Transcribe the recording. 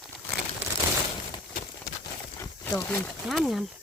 ดอกนี้งามงาม